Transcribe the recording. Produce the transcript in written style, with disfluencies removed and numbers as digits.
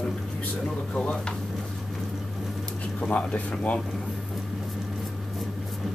Produce another colour. Should come out a different one.